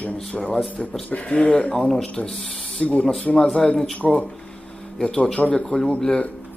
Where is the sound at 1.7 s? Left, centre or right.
Centre.